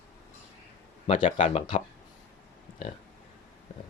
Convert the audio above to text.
มาจากการบังคับ นะ